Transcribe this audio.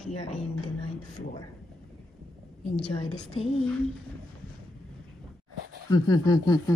Here in the ninth floor. Enjoy the stay.